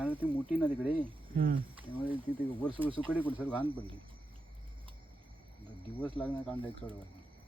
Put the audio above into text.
ती मोठी ना तिकडे, त्यामुळे तिथे वर सगळं सुकडे कुठे सर्व घाण पडली. आता दिवस लागणार कांदा एक सोडवायला.